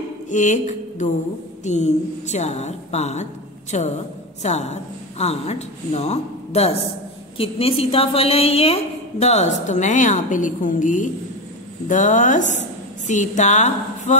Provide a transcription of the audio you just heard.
1 2 3 4 5 6 7 8 9 10। कितने सीताफल हैं ये? 10। तो मैं यहाँ पे लिखूंगी 10 सीताफल।